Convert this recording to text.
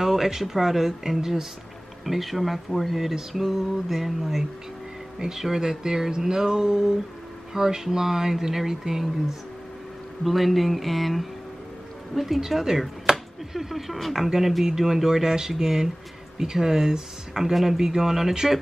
No extra product, and just make sure my forehead is smooth and like make sure that there is no harsh lines and everything is blending in with each other. I'm gonna be doing DoorDash again because I'm gonna be going on a trip.